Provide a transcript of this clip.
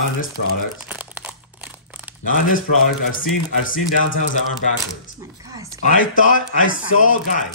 On this product. Not in this product. I've seen downtowns that aren't backwards. Oh my gosh. I thought I saw, guys.